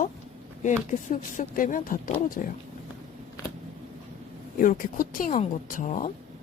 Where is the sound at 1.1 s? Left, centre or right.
Left.